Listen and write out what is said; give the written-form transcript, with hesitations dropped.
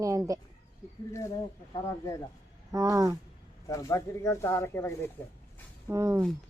అంతే. చిక్కుడుకాయలు ఖరాబ్ చేయాలి. బకెట్కాయలు చాలా కిలోకి తెచ్చా.